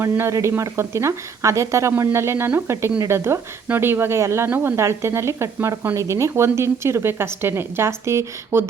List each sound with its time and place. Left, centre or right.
0.0 s speech: right